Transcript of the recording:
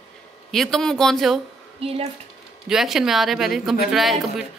ये तुम कौन से हो? ये लेफ्ट। जो एक्शन में आ रहे हैं पहले कंप्यूटर।